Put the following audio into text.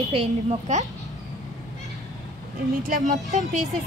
అయిపోయింది మొక్క. ఇట్లా మొత్తం పీసెస్.